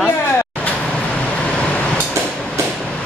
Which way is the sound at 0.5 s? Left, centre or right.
Centre.